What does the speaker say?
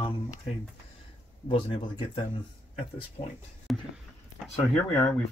I wasn't able to get them at this point. So here we are, we've